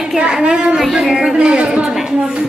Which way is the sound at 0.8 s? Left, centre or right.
Centre.